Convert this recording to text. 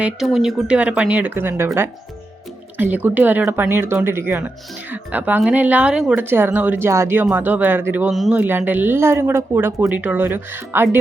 ഏറ്റവും കുഞ്ഞിക്കുട്ടി വരെ പണിയെടുക്കുന്നുണ്ട് ഇവിടെ. അല്ലിക്കുട്ടി വരെ ഇവിടെ പണിയെടുത്തുകൊണ്ടിരിക്കുകയാണ്. അപ്പോൾ അങ്ങനെ എല്ലാവരും കൂടെ ചേർന്ന് ഒരു ജാതിയോ മതമോ വേർതിരിവോ ഒന്നും ഇല്ലാണ്ട് എല്ലാവരും കൂടെ കൂടിയിട്ടുള്ളൊരു.